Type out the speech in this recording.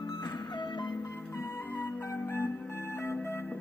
(no speech)